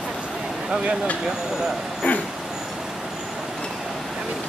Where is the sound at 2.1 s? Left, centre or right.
Left.